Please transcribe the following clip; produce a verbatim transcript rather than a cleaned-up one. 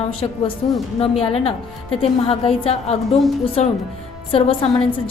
आवश्यक वस्तू न मिळाल्यानं तेथे महागाईचा आगडोंब उसळून सर्वसामान्यांचं.